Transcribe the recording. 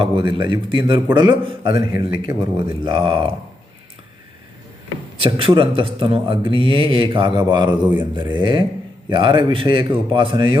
ಆಗುವುದಿಲ್ಲ. ಯುಕ್ತಿಯಿಂದಲೂ ಕೊಡಲು ಅದನ್ನು ಹೇಳಲಿಕ್ಕೆ ಬರುವುದಿಲ್ಲ. ಚಕ್ಷುರಂತಸ್ಥನು ಅಗ್ನಿಯೇ ಏಕಾಗಬಾರದು ಎಂದರೆ ಯಾರ ವಿಷಯಕ್ಕೆ ಉಪಾಸನೆಯೋ.